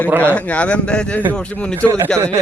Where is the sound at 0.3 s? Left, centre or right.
Left.